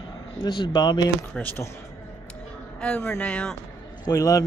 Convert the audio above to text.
This is Bobby and Crystal. Over now. We love